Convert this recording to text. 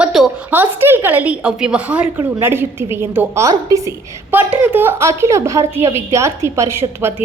ಮತ್ತು ಹಾಸ್ಟೆಲ್ಗಳಲ್ಲಿ ಅವ್ಯವಹಾರಗಳು ನಡೆಯುತ್ತಿವೆ ಎಂದು ಆರೋಪಿಸಿ ಪಟ್ಟಣದ ಅಖಿಲ ಭಾರತೀಯ ವಿದ್ಯಾರ್ಥಿ ಪರಿಷತ್.